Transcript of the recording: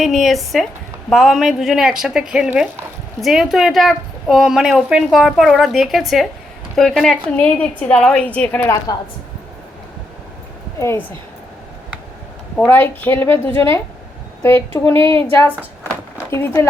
নিয়ে এসছে, বাবা মেয়ে দুজনে একসাথে খেলবে। যেহেতু এটা মানে ওপেন করার পর ওরা দেখেছে, তো এখানে একটা নেই দেখছি, দাঁড়াও, এই যে এখানে রাখা আছে, এই যে ওরাই খেলবে দুজনে। তো একটুখানি জাস্ট টিভিতে।